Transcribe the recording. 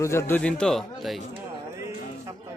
রোজার 2 দিন তো তাই।